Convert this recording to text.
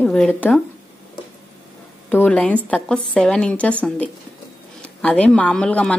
Width 2 lines తక్కువ 7 inches ఉంది. అదే మామూలుగా మనం